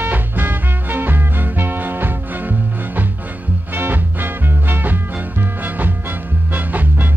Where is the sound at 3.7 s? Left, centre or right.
Right.